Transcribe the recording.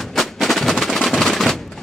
(no speech)